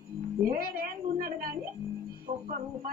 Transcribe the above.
7 ఏళ్ళు ఉన్నాడు కానీ ఒక్క రూపాయి.